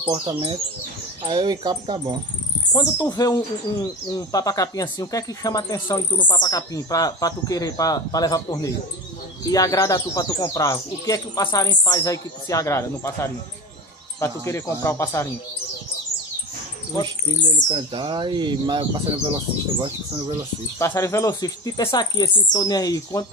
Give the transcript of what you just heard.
Comportamento, aí o encape tá bom. Quando tu vê um papacapim assim, o que é que chama a atenção em tu no papacapim pra tu querer, pra levar pro torneio? E agrada tu pra tu comprar? O que é que o passarinho faz aí que tu se agrada no passarinho? Pra tu querer comprar o passarinho? O estilo dele cantar e mais passarinho velocista, eu gosto de passarinho velocista. Passarinho velocista, tipo esse aqui, esse torneio aí, quanto